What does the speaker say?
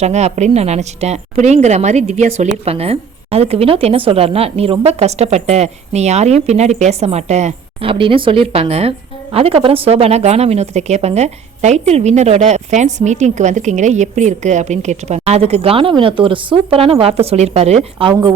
அப்படின்னு நான் நினச்சிட்டேன் அப்படிங்கிற மாதிரி திவ்யா சொல்லியிருப்பாங்க. அதுக்கு வினோத் என்ன சொல்றாருன்னா, நீ ரொம்ப கஷ்டப்பட்ட, நீ யாரையும் பின்னாடி பேச மாட்ட அப்படின்னு சொல்லியிருப்பாங்க. அதுக்கப்புறம் சோபனா கானா வினோத்திட்ட கேட்பாங்க, டைட்டில் வின்னரோட ஃபேன்ஸ் மீட்டிங்க்கு வந்திருக்கீங்களே எப்படி இருக்கு அப்படின்னு கேட்டிருப்பாங்க. அதுக்கு கானா வினோத் ஒரு சூப்பரான வார்த்தை சொல்லியிருப்பாரு. அவங்க.